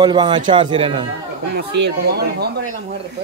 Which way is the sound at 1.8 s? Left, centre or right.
Right.